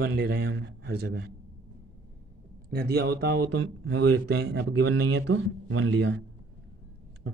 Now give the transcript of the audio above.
ले रहे हैं हम हर जगह। यहाँ दिया होता वो तो वो लिखते हैं, यहाँ पर गिवन नहीं है तो 1 लिया।